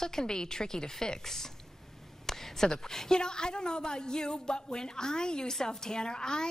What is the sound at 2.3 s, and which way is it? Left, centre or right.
Speech, centre.